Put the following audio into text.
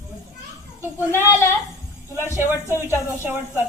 तू पुन्हा आलास? तुला शेवटचं विचारतो, शेवटचं.